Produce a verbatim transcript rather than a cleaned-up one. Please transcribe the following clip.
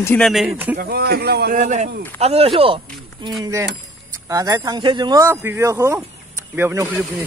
दिन्थिनानै आङो स' दे दायो थांसै जोङो भिडिअखौ बेयावनो फोजोबनि।